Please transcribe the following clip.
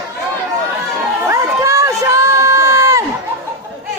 Let's go, Sean!